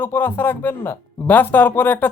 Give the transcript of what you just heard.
উপর আশা রাখবেন না। ব্যাস, তারপরে একটা।